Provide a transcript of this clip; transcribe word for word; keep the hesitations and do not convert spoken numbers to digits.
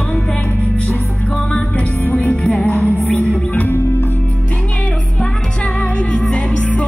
Wszystko ma też swój kres. Ty nie rozpaczaj, widzę.